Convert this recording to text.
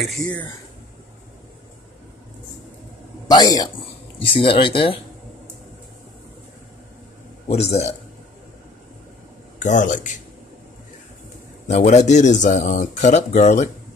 Right here. Bam! You see that right there? What is that? Garlic. Now what I did is I cut up garlic.